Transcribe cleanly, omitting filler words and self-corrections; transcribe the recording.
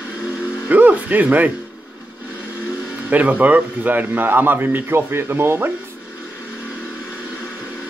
Ooh, excuse me. Bit of a burp because I'm having me coffee at the moment.